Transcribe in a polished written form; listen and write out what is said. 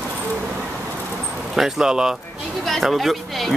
Thanks, Lala. Thank you guys for everything.